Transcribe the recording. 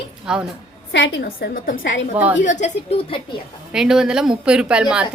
Satin వస్తుంది మొత్తం శారీ మొత్తం. ఇది వచ్చేసి 230 అక్క. 230 రూపాయలు.